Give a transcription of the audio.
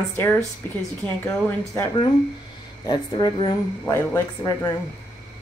Downstairs because you can't go into that room. That's the red room. Lila likes the red room.